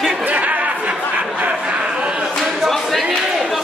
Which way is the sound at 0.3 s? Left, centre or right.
Right.